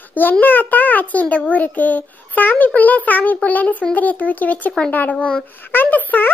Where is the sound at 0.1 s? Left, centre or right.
Left.